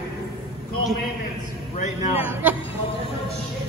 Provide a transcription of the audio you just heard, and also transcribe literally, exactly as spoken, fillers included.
Call maintenance right now.